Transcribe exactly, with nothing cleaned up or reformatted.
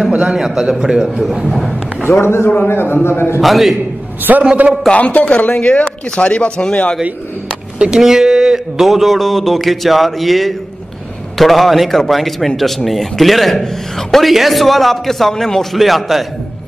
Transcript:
मजा नहीं आता जब खड़े हो जाते हो। जोड़ने जोड़ने का धंधा मैंने। हाँ जी सर, मतलब काम तो कर लेंगे, आपकी सारी बात समझ में आ गई, लेकिन ये दो जोड़ो दो के चार ये थोड़ा नहीं कर पाएंगे, इसमें इंटरेस्ट नहीं है। क्लियर है? और यह सवाल आपके सामने मोस्टली आता है।